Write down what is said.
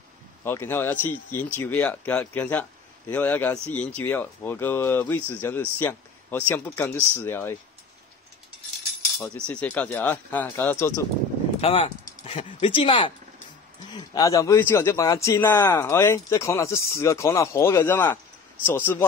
好，等下我要去研究一下，给他等下我要给他去研究一下，我个位置这样子像，我像不干就死了哎。好，就谢谢大家啊，哈，给他坐住，看嘛，会进吗？啊，讲不会进我就帮他进啦。OK，这孔老是死个孔老活个，知道吗？手是。